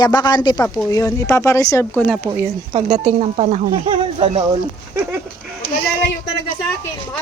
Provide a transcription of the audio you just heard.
Bakante pa po yun. Ipapareserve ko na po yun pagdating ng panahon. Sana all. Malalayo talaga sa akin.